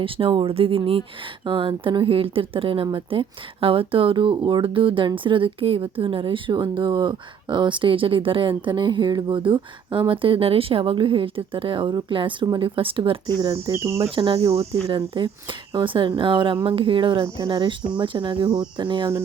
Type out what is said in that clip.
ನರೇಶ್ನ ಹೊಡೆದಿದ್ದೀನಿ ಅಂತಲೂ ಹೇಳ್ತಿರ್ತಾರೆ ನಮ್ಮತ್ತೆ. ಅವತ್ತು ಅವರು ಹೊಡೆದು ದಂಡಿಸಿರೋದಕ್ಕೆ ಇವತ್ತು ನರೇಶ್ ಒಂದು ಸ್ಟೇಜಲ್ಲಿ ಇದ್ದಾರೆ ಅಂತಲೇ ಹೇಳ್ಬೋದು. ಮತ್ತು ನರೇಶ್ ಯಾವಾಗಲೂ ಹೇಳ್ತಿರ್ತಾರೆ, ಅವರು ಕ್ಲಾಸ್ ರೂಮಲ್ಲಿ ಫಸ್ಟ್ ಬರ್ತಿದ್ರಂತೆ, ತುಂಬ ಚೆನ್ನಾಗಿ ಓದ್ತಿದ್ರಂತೆ. ಸರ್ ಅವ್ರ ಅಮ್ಮಂಗೆ ಹೇಳೋರಂತೆ, ನರೇಶ್ ತುಂಬ ಚೆನ್ನಾಗಿ ಓದ್ತಾನೆ, ಅವನು.